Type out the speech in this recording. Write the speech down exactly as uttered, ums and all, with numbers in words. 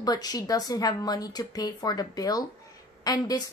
But she doesn't have money to pay for the bill. And this